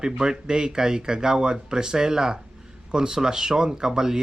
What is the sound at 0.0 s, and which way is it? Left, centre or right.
Speech, centre.